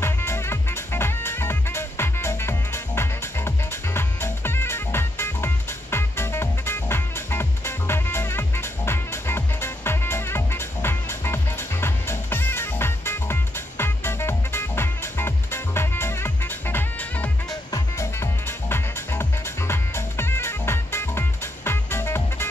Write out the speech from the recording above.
(no speech)